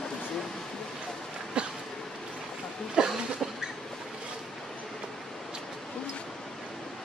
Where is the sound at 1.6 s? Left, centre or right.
Right.